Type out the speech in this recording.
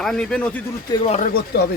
যারা নেবেন অতি দূরত্ব এগুলো অর্ডার করতে হবে।